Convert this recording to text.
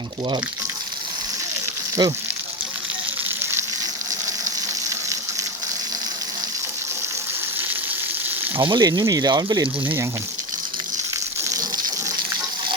ขัวครับ เออ เอามาเล่นอยู่นี่แหล้ว มันไปเล่นพุ่นให้หยังครับ